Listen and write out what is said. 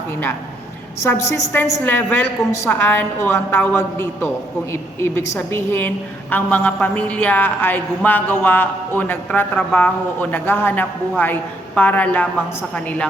Makina. Subsistence level kung saan o ang tawag dito, kung ibig sabihin ang mga pamilya ay gumagawa o nagtratrabaho o naghahanap buhay para lamang sa kanilang